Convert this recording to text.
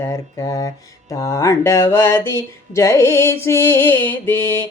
ತಾಂಡವದಿ ಜಯಿಸಿದಿ.